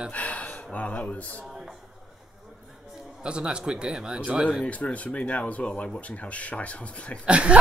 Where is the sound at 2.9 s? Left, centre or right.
Centre.